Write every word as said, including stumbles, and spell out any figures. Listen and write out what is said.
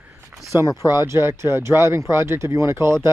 Summer project, uh, driving project if you want to call it that.